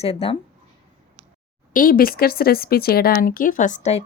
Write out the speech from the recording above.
చేద్దాం. ఈ biscuits recipe చేయడానికి ఫస్ట్ అయితే